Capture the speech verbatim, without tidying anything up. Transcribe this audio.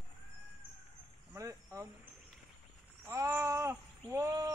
നമ്മള് ആ ഓ.